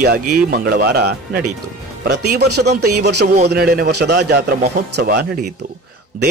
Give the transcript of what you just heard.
ಮಂಗಳವಾರ ನಡೆಯಿತು. ಪ್ರತಿ ವರ್ಷದಂತೆ ಈ ವರ್ಷವೂ 17ನೇ ವರ್ಷದ ಜಾತ್ರಾ ಮಹೋತ್ಸವ ನಡೆಯಿತು.